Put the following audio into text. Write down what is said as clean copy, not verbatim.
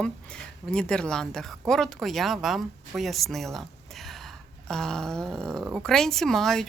В Нідерландах. Коротко я вам пояснила. Українці мають